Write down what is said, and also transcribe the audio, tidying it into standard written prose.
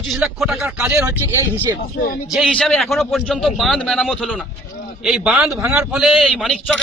25 লক্ষ টাকার কাজের হচ্ছে এই হিসেব, যে হিসাবে এখনো পর্যন্ত বাঁধ মেরামত হলো না। এই বাঁধ ভাঙার ফলে এই মানিকচক।